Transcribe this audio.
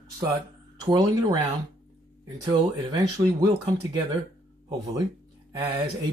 Start twirling it around until it eventually will come together, hopefully, as a